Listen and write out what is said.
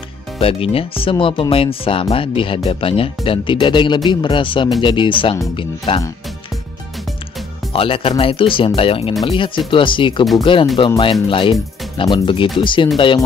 Baginya, semua pemain sama di hadapannya dan tidak ada yang lebih merasa menjadi sang bintang. Oleh karena itu, Shin Tae-yong ingin melihat situasi kebugaran pemain lain. Namun begitu, Shin Tae-yong.